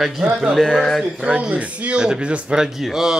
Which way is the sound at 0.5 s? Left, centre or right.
Centre.